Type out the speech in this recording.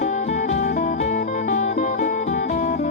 (no speech)